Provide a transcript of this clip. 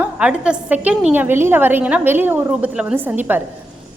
அடுத்த செகண்ட் நீங்கள் வெளியில் வர்றீங்கன்னா வெளியில் ஒரு ரூபத்தில் வந்து சந்திப்பார்.